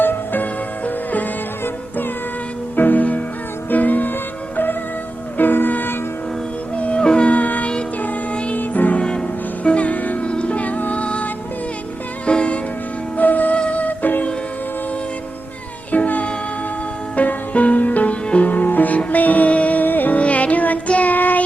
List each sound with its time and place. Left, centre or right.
0.0 s music: left
2.7 s music: left
6.7 s music: left
7.0 s music: left
7.3 s music: left
9.0 s music: left
9.6 s music: left
10.2 s music: left
13.1 s music: left
15.9 s music: left
20.1 s music: left